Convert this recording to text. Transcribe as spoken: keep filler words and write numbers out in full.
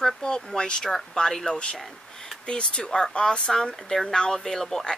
Triple Moisture Body Lotion. These two are awesome. They're now available at